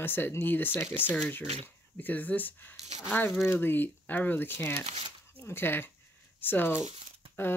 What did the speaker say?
That need a second surgery, because this, I really can't. Okay, so.